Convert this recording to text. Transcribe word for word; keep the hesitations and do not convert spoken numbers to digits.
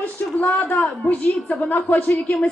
Що влада боїться, вона хоче якимось.